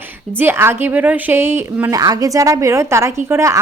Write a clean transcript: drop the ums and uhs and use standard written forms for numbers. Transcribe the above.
যে আগে বেরোয় সেই, মানে আগে যারা বেরোয় তারা কি করে?